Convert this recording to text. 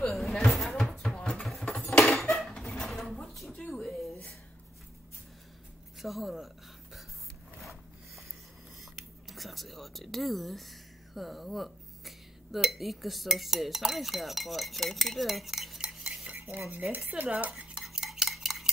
That's not which one. Now what you do is, so hold up. It's actually hard to do this. So look, you can still see the sunny side part. So what you do, I want to mix it up.